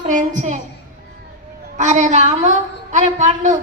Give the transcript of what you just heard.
ఫ్రెండ్సే. అరే రాము, అరే పండు.